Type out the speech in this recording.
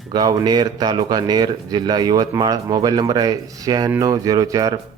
गाव नेर, तालुका नेर, जिल्हा Yavatmal. Mobile number आहे 9604.